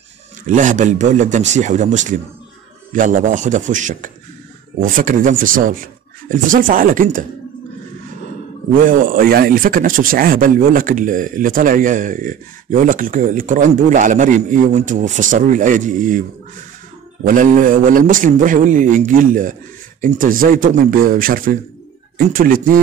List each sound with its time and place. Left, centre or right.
0.5 s a man's voice: right
8.7 s speech: right
17.2 s speech: right